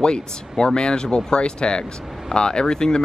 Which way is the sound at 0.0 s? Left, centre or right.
Left.